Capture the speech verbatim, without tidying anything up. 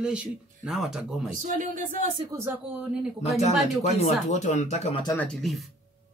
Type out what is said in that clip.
Na watagoma. Si waliongezewa siku za ku nini kukaa nyumbani Maternity, kwani ukizaa? Watu wote wanataka maternity leave?